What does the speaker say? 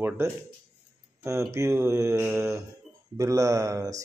போட்டு பியூ பிர்லா.